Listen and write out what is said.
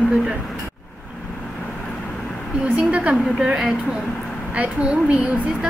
Computer. Using the computer at home. At home, we use the